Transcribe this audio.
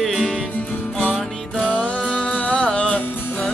ಆಣಿದ.